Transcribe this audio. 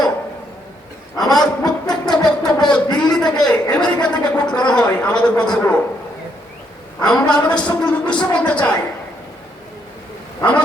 আমার প্রত্যেকটা বক্তব্য দিল্লি থেকে, আমেরিকা থেকে কোট করা হয় আমাদের কথাগুলো। আমরা আমাদের শত্রুর উদ্দেশ্যে বলতে চাই। আমরা।